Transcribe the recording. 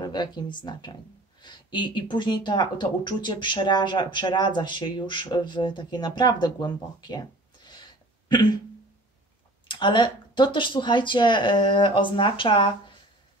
W jakimś znaczeniu. I później to uczucie przeradza się już w takie naprawdę głębokie. Ale to też, słuchajcie, oznacza